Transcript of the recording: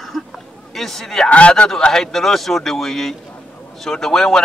In sidii caadadu ahayd naloo soo dhoweeyey, soo dhoweyn.